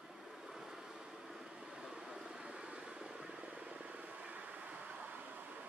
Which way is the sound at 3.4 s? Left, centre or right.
Right.